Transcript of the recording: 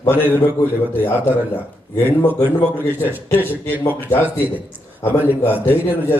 ಮನೇಲಿ ಇರಬೇಕು ಇಲ್ಲಿ ಮತ್ತೆ ಯಾವ ಥರ ಇಲ್ಲ. ಗಂಡು ಮಕ್ಳಿಗೆ ಅಷ್ಟೇ ಅಷ್ಟೇ ಶಕ್ತಿ ಹೆಣ್ಮಕ್ಳು ಜಾಸ್ತಿ ಇದೆ. ಆಮೇಲೆ ನಿಮ್ಗೆ ಆ ಧೈರ್ಯನೂ ಜಾಸ್ತಿ.